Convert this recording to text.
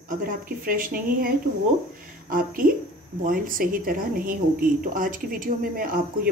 अगर आपकी फ्रेश नहीं है तो वो आपकी बॉयल सही तरह नहीं होगी। तो आज की वीडियो में मैं आपको ये